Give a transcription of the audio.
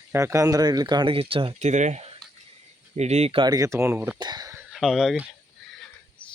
ಯಾಕಂದರೆ ಇಲ್ಲಿ ಕಾಡ್ಗಿಚ್ಚು ಹತ್ತಿದರೆ ಇಡೀ ಕಾಡಿಗೆ ತೊಗೊಂಡು ಬಿಡುತ್ತೆ. ಹಾಗಾಗಿ.